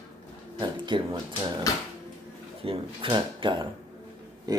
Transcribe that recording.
Had to get him one time. Get him, got him.